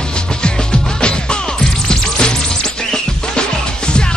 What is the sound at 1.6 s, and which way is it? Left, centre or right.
Music, centre.